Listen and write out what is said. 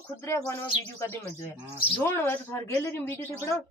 खुद रे फोन में वीडियो कदी मत जोया। हाँ, सही। जोणो है तो थारी गैलरी में वीडियो थे बनाओ।